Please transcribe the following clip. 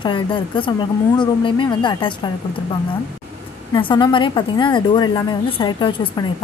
Toilet தான் இருக்குது. So நம்மளுக்கு 3 ரூம்லேயுமே வந்து அட்டாச் டாய்லெட் கொடுத்துருப்பாங்க. நான் சொன்ன மாதிரியே பார்த்தீங்கன்னா அந்த டோர் எல்லாமே வந்து செலக்டாக சூஸ் பண்ணியிருப்பாங்க.